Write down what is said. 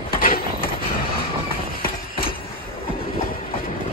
(no speech)